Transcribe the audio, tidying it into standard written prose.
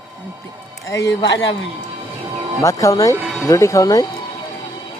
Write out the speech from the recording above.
এই বাদামি। ভাত খাও নাই? রুটি খাও নাই?